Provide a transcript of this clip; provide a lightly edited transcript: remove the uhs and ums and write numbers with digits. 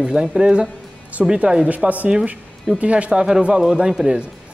Da empresa, subtraído os passivos, e o que restava era o valor da empresa.